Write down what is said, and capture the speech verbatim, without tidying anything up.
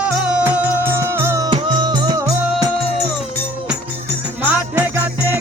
মাঠে ঘাটে।